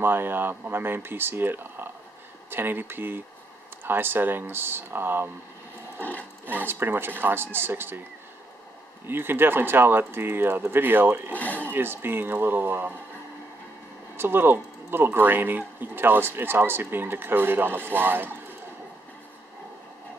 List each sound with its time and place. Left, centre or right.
0.0 s speech: right
5.9 s a sound: left
6.4 s speech: right
9.0 s speech: right
11.3 s speech: left
11.7 s speech: right
14.1 s speech: right